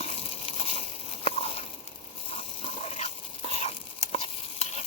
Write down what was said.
(no speech)